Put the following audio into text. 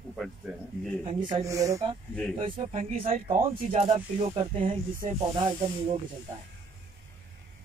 पलटते हैं जी। फंगीसाइड वगैरह का। जी। तो इसमें फंगीसाइड कौन सी ज्यादा प्रयोग करते हैं जिससे पौधा एकदम निरोग चलता है?